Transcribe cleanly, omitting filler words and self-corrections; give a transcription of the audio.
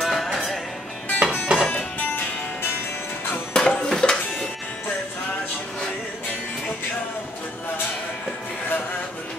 ได้พาชีวิตให้ข้ามเวลา ไปหามัน